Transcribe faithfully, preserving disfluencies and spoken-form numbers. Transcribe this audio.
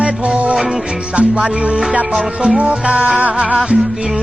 โทน สักวันจะต้องโศกา กิน